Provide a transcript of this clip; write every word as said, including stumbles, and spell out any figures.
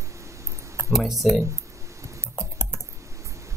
Message។